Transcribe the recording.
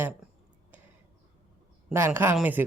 ด้านข้างไม่สึก